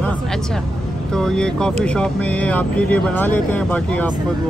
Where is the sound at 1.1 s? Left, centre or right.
Centre.